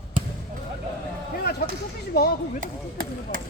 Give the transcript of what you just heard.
태현아, 자꾸 좁히지 마. 그걸 왜 자꾸 좁혀, 그러가.